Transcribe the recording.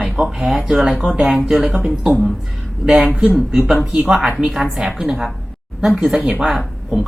ก็แพ้เจออะไรก็แดงเจออะไรก็เป็นตุ่มแดงขึ้น หรือบางทีก็อาจมีการแสบขึ้นนะครับ นั่นคือสาเหตุว่าผม